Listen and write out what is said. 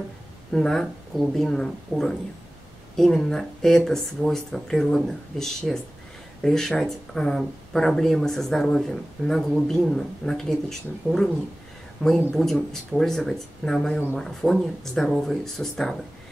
На глубинном уровне. Именно это свойство природных веществ решать проблемы со здоровьем на глубинном, на клеточном уровне мы будем использовать на моем марафоне «Здоровые суставы».